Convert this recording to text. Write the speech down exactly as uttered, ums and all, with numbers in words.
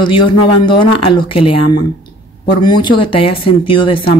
Dios no abandona a los que le aman. Por mucho que te hayas sentido desamparado.